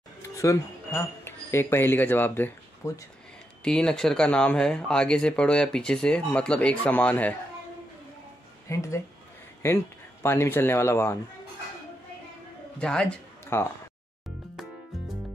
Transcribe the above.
सुन। हाँ। एक पहेली का जवाब दे। पूछ। तीन अक्षर का नाम है, आगे से पढ़ो या पीछे से, मतलब एक समान है। हिंट दे। हिंट, पानी में चलने वाला वाहन। जहाज। हाँ।